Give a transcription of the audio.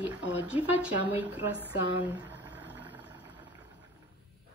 Oggi facciamo i croissant.